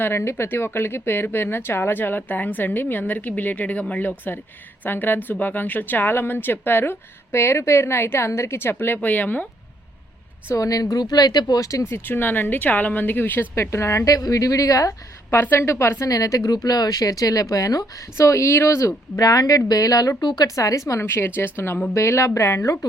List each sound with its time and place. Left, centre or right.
0.0 s a woman's voice: left
9.0 s speech: left
10.5 s a woman's voice: left
13.6 s a woman's voice: left
15.3 s a woman's voice: left
16.0 s a woman's voice: left
21.0 s a woman's voice: left
21.9 s a woman's voice: left
22.6 s a woman's voice: left